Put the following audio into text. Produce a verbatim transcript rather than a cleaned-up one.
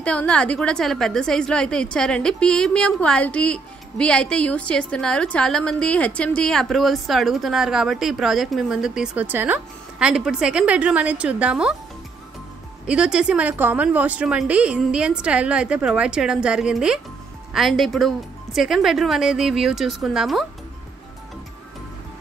ఉందో అది కూడా చాలా పెద్ద సైజులో అయితే ఇచ్చారండి. ప్రీమియం క్వాలిటీ వి అయితే యూస్ చేస్తున్నారు. చాలా మంది హెచ్ఎండిఏ అప్రూవల్స్తో అడుగుతున్నారు కాబట్టి ఈ ప్రాజెక్ట్ మీ ముందుకు తీసుకొచ్చాను. అండ్ ఇప్పుడు సెకండ్ బెడ్రూమ్ అనేది చూద్దాము. ఇది వచ్చేసి మన కామన్ వాష్రూమ్ అండి. ఇండియన్ స్టైల్లో అయితే ప్రొవైడ్ చేయడం జరిగింది. అండ్ ఇప్పుడు సెకండ్ బెడ్రూమ్ అనేది వ్యూ చూసుకుందాము.